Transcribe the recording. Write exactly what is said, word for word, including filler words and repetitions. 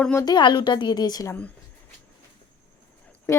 ওর মধ্যেই আলুটা দিয়ে দিয়েছিলাম।